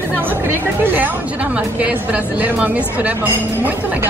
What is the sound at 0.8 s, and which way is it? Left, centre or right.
A woman's voice, right.